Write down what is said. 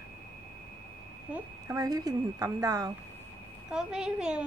ทำไมพี่พินถึงปั๊มดาว ก็พี่พิม